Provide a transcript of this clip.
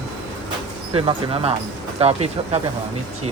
พี่มักกินมาม่าแต่ว่าพี่ชอบกินของนิชชิน